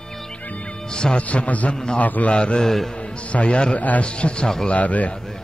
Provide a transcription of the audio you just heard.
ساچیمیزین آغلاری سایار اسکی چاغلاری.